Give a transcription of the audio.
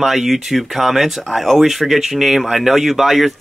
My YouTube comments. I always forget your name. I know you buy your